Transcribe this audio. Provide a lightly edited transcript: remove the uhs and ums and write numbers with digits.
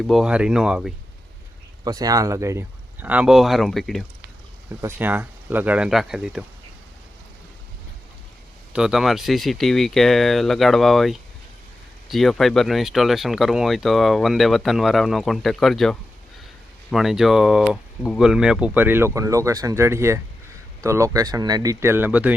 બહુ સારી ન આવી. પછી આ લગાડ્યું, આ બહુ સારું પકડ્યું. પછી આ લગાડીને રાખી દીધું. તો તમારે સીસીટીવી કે લગાડવા હોય, જીઓ ફાઈબરનું ઇન્સ્ટોલેશન કરવું હોય તો વંદે વતનવાળાનો કોન્ટેક કરજો. મને જો ગૂગલ મેપ ઉપર એ લોકોનું લોકેશન ચડીએ તો લોકેશનને ડિટેલ ને બધું.